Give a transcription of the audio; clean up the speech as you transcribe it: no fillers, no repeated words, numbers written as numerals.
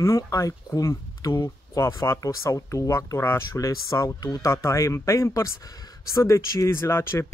Nu ai cum tu, coafato, sau tu, actorașule, sau tu, tataie în Pampers, să decizi la ce.